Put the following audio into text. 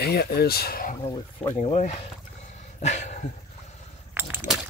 Here is, while we're floating away,